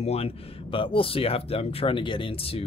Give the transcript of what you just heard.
One, but we'll see. I'm trying to get into